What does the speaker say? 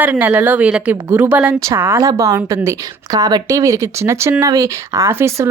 నెలలో వీళ్ళకి గురుబలం చాలా బాగుంటుంది. కాబట్టి వీరికి చిన్న చిన్నవి ఆఫీసులో.